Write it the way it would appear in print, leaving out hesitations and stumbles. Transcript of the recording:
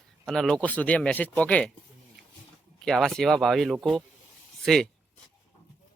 અને લોકો સુધી મેસેજ પહોંચે કે આવા સેવાભાવી લોકો છે.